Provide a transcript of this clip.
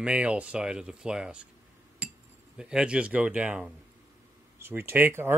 Male side of the flask. The edges go down. So we take our